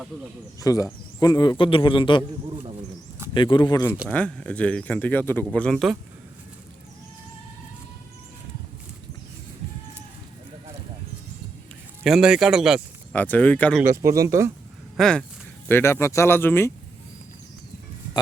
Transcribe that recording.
সোজা কোন কদ্দূর পর্যন্ত? এই গরু পর্যন্ত। হ্যাঁ, এই যে এখান থেকে এতটুকু পর্যন্ত। এখান থেকে কাঁঠাল গাছ, আচ্ছা ওই কাঁঠাল গাছ পর্যন্ত। হ্যাঁ, তো এটা আপনার চালা জমি।